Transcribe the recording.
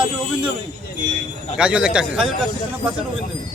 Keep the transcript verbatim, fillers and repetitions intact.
রবীন্দ্র গাজল দেখতে আসছেন? গাজল স্টেশনের পাশে রবীন্দ্র।